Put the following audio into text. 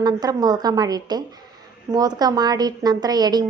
ನಂತರ ಮೋದಕ ಮಾಡಿಟ್ಟೆ. ಮೋದಕ ಮಾಡಿಟ್ಟ ನಂತರ ಎಡೆ.